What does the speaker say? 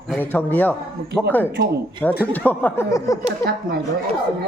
ไม่ได้ช่องเดียว บ่เคย ช่อง เออ ทุกช่อง ชัดๆ หน่อยเดี๋ยว FC